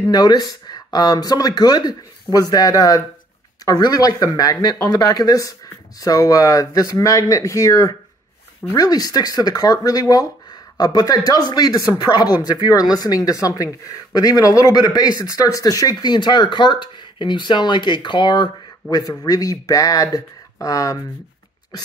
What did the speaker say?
Notice. Some of the good was that I really like the magnet on the back of this. So this magnet here really sticks to the cart really well. But that does lead to some problems. If you are listening to something with even a little bit of bass, it starts to shake the entire cart and you sound like a car with really bad